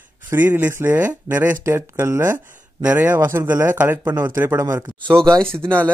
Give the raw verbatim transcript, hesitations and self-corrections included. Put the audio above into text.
Free ரிலீஸ்லேயே நிறைய ஸ்டேட்களில் நிறைய வசூல்களை collect பண்ண ஒரு திரைப்படமாக இருக்குது. ஸோ காய்ஸ், இதனால.